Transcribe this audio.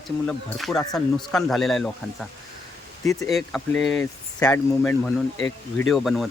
मुलं भरपूर असा नुकसान झालेला आहे लोकांचा. तीच एक आपले सॅड मुमेंट म्हणून एक व्हिडिओ बनवत.